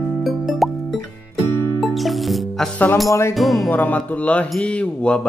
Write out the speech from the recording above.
Assalamualaikum warahmatullahi wabarakatuh.